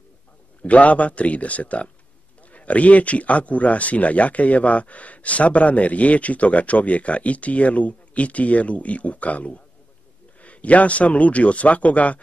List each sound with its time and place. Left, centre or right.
0.6 s speech: left